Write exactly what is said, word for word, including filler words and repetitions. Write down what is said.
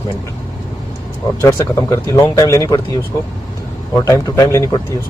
और जड़ से ख़त्म करती है। लॉन्ग टाइम लेनी पड़ती है उसको और time to time लेनी पड़ती है उसको।